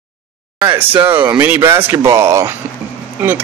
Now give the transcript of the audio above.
Alright, so mini basketball.